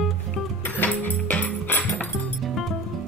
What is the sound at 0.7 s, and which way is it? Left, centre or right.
Music, left.